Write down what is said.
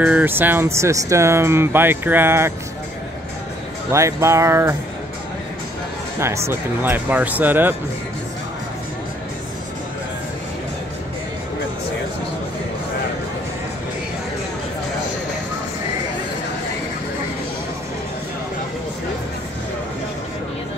Sound system, bike rack, light bar. Nice looking light bar setup.